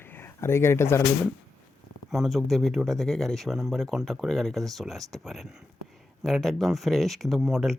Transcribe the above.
আর এই গাড়িটা যারা নেবেন, মনোযোগ দিয়ে ভিডিওটা দেখে গাড়ি সেবা নম্বরে কন্ট্যাক্ট করে গাড়ির কাছে চলে আসতে পারেন। গাড়িটা একদম ফ্রেশ, কিন্তু মডেল।